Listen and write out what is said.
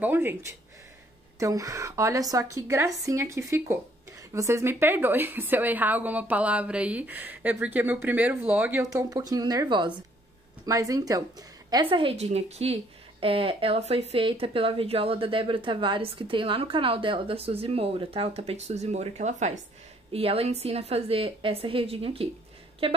Bom, gente? Então, olha só que gracinha que ficou. Vocês me perdoem se eu errar alguma palavra aí, é porque é meu primeiro vlog e eu tô um pouquinho nervosa. Mas então, essa redinha aqui, ela foi feita pela videoaula da Débora Tavares, que tem lá no canal dela, da Suzy Moura, tá? O tapete Suzy Moura que ela faz. E ela ensina a fazer essa redinha aqui, que é